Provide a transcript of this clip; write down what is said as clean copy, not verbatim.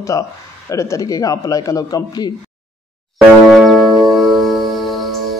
ٿا. اهڙي طريقي کان اپلائي ڪندو ڪمپليٽ.